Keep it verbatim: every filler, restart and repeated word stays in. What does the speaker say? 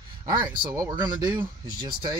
All right, so what we're gonna do is just take